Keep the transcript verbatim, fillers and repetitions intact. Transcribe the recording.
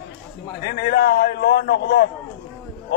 In Ilaahay loo noqdo.